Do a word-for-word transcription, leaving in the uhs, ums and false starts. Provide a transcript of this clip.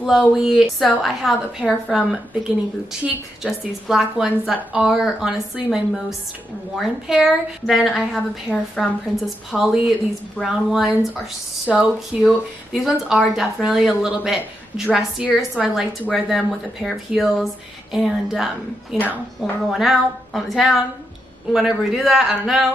Flowy. So I have a pair from Bikini Boutique, just these black ones that are honestly my most worn pair. Then I have a pair from Princess Polly. These brown ones are so cute. These ones are definitely a little bit dressier, so I like to wear them with a pair of heels and um, you know, when we're going out on the town, whenever we do that, I don't know.